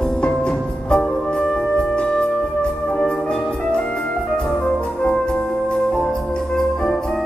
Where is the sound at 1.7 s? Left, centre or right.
Centre.